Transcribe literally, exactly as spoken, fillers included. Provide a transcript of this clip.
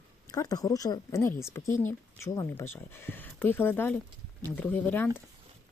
Карта хороша, енергії спокійні, чого вам і бажаю. Поїхали далі. Другий варіант.